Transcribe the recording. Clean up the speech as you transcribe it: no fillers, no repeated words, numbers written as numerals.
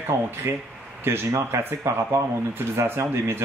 Concret que j'ai mis en pratique par rapport à mon utilisation des médias.